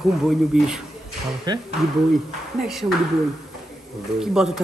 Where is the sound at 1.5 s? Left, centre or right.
Centre.